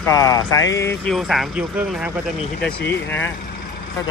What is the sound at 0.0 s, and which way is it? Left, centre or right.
Speech, centre.